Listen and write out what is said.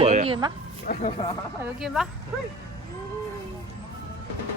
วยอะ ยืนปะ ถ่ายรูปยืนปะ